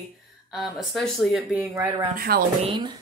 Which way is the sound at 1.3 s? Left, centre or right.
Centre.